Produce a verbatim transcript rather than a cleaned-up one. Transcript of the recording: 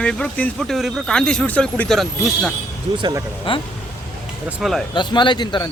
ಇಬ್ರು ತಿನ್ಸ್ಬಿಟ್ಟು ಇವರಿಬ್ರು ಕಾಂತಿ ಸ್ವೀಟ್ಸಲ್ಲಿ ಕುಡಿತಾರಂತೆ ಜ್ಯೂಸ್ನ. ಜ್ಯೂಸ್ ಎಲ್ಲ ಕಡೆ. ಹಾಂ. ರಸ್ಮಲಾಯ್. ರಸ್ಮಲೈ ತಿಂತಾರಂತೆ.